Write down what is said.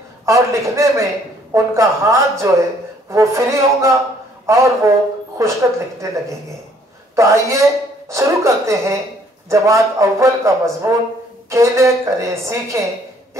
और लिखने में उनका हाथ जो है वो फ्री होगा और वो खुशखत लिखने लगेंगे। तो आइए शुरू करते हैं जमात अव्वल का मज़मून खेले करें सीखें।